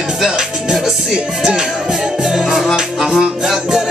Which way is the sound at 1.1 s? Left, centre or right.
Centre.